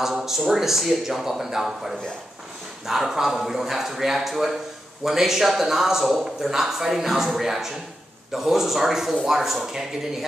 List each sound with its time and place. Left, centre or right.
0.0 s a man's voice: centre